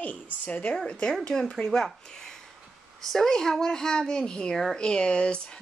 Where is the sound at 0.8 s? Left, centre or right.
Centre.